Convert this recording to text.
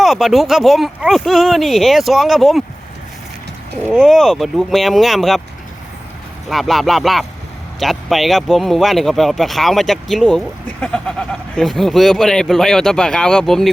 ปลาดุกครับผมอื้อนี่แหสองครับผม โอ้ปลาดุกแม่มงามครับ ลาบลาบลาบลาบจัดไปครับผม มื้อวานนี่ก็ไปเอาปลาขาวมาจักกิโล เพื่อบ่ได้ไปลอยเอาแต่ปลาขาวครับผมนี่